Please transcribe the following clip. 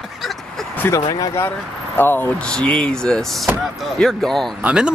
See the ring I got her? Oh, Jesus. Wrapped up. You're gone. I'm in the